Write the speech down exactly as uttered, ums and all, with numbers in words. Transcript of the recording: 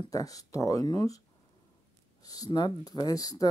Стойност с над двеста.